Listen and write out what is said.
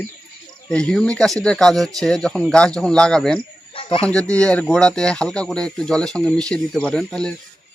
এই হিউমিক অ্যাসিডের কাজ হচ্ছে, যখন গাছ লাগাবেন তখন যদি এর গোড়াতে হালকা করে একটু জলের সঙ্গে মিশিয়ে দিতে পারেন, তাহলে